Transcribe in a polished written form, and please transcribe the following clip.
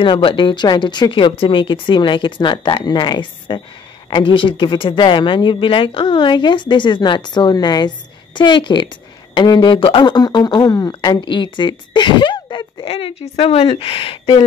but they're trying to trick you up to make it seem like it's not that nice. And you should give it to them. And you'd be like, oh, I guess this is not so nice. Take it. And then they go, and eat it. That's the energy. Someone, they